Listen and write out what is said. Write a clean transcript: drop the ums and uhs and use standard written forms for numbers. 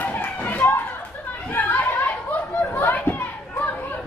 Vur vur vur. Vur vur.